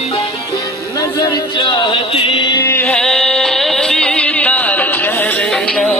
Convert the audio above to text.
नजर चाहती है दीदार करना।